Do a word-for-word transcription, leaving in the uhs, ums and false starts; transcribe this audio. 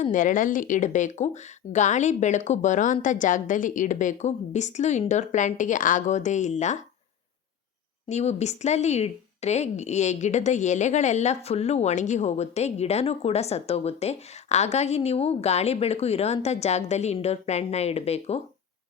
ನೆರಳಲ್ಲಿ ಇಡಬೇಕು, ಗಾಳಿ ಬೆಳಕು ಬರೋ ಅಂಥ ಜಾಗದಲ್ಲಿ ಇಡಬೇಕು. ಬಿಸಿಲು ಇಂಡೋರ್ ಪ್ಲ್ಯಾಂಟಿಗೆ ಆಗೋದೇ ಇಲ್ಲ. ನೀವು ಬಿಸಿಲಲ್ಲಿ ಇಟ್ಟರೆ ಗಿಡದ ಎಲೆಗಳೆಲ್ಲ ಫುಲ್ಲು ಒಣಗಿ ಹೋಗುತ್ತೆ, ಗಿಡನೂ ಕೂಡ ಸತ್ತೋಗುತ್ತೆ. ಹಾಗಾಗಿ ನೀವು ಗಾಳಿ ಬೆಳಕು ಇರೋವಂಥ ಜಾಗದಲ್ಲಿ ಇಂಡೋರ್ ಪ್ಲ್ಯಾಂಟ್ನ ಇಡಬೇಕು.